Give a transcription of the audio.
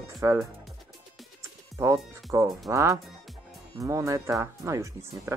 Portfel, podkowa, moneta, no już nic nie